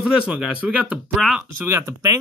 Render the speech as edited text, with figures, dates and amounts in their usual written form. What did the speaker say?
For this one, guys, so we got the Brown, so we got the Bengals.